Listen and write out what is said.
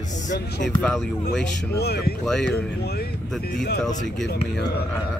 Evaluation of the player and the details he gave me.